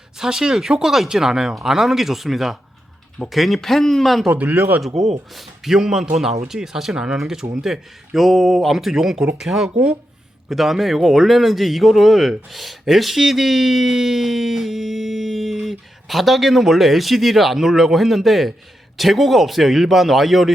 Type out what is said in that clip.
사실 효과가 있진 않아요. 안 하는 게 좋습니다. 뭐 괜히 팬만 더 늘려가지고 비용만 더 나오지 사실 안 하는 게 좋은데, 아무튼 요건 그렇게 하고, 그 다음에 요거 원래는 이제 이거를 LCD 바닥에는 원래 LCD를 안 놓으려고 했는데 재고가 없어요. 일반.